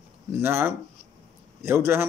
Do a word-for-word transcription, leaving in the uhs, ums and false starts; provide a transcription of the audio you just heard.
Naam. Yauja.